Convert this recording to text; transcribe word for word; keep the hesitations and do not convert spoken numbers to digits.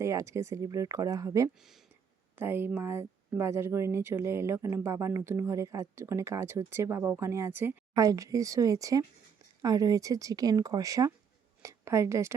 তাই আজকে সেলিব্রেট করা হবে। তাই মা বাজার করে নিয়ে চলে এলো, কেন বাবা নতুন ঘরে কাজ, ওখানে কাজ হচ্ছে, বাবা ওখানে আছে। ফ্রাইড রাইস হয়েছে আর হয়েছে চিকেন কষা। ফ্রাইড রাইসটা।